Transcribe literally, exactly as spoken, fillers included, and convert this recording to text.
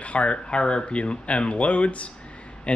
Higher, higher R P M loads.